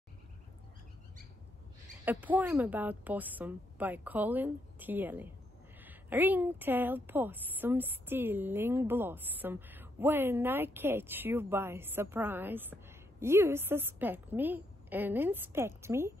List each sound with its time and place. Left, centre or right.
2.0 s a woman's voice: centre